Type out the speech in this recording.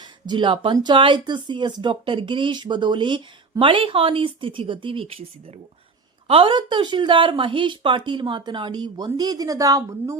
ಜಿಲ್ಲಾ panchayat CS doctor Girish Badole ಮಳೆ ಹಾನಿ ಸ್ಥಿತಿಗತಿ ವೀಕ್ಷಿಸಿದರು. ಔರದ್ ತಹಶೀಲ್ದಾರ್ ಮಹೇಶ್ ಪಾಟೀಲ್ ಮಾತನಾಡಿ, ಒಂದೇ ದಿನದ 300.